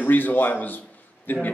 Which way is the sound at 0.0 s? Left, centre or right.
Left.